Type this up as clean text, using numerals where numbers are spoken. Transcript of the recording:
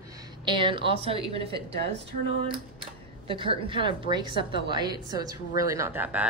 And also, even if it does turn on, the curtain kind of breaks up the light, so it's really not that bad.